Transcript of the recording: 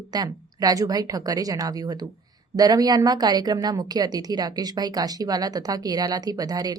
તેમ રાજુભાઈ ઠક્કરે જણાવ્યું હતું. દરમિયાનમાં કાર્યક્રમના મુખ્ય અતિથિ રાકેશભાઈ કાશીવાલા તથા કેરાલાથી પધારેલ.